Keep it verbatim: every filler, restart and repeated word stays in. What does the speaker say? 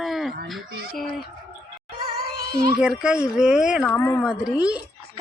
Okay, இங்கே இருக்க இதே நாம மாதிரி.